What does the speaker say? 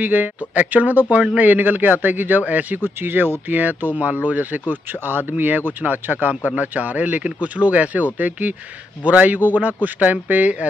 भी गए। तो एक्चुअल में तो पॉइंट ना ये निकल के आता है कि जब ऐसी कुछ चीज़ें होती हैं तो मान लो जैसे कुछ आदमी है कुछ ना अच्छा काम करना चाह रहे हैं, लेकिन कुछ लोग ऐसे होते हैं कि बुराई को ना कुछ टाइम पे